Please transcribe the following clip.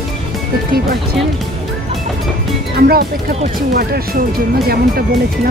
দেখতেই পাচ্ছেন আমরা অপেক্ষা করছি ওয়াটার শোর জন্য, যেমনটা বলেছিলাম।